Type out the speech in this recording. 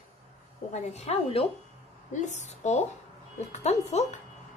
وغادي نحاولوا نلصقوا القطن فوق.